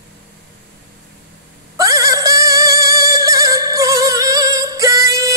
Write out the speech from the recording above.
فما لكم كيف.